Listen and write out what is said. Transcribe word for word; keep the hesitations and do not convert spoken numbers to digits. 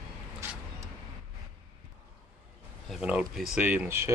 I have an old P C in the shed.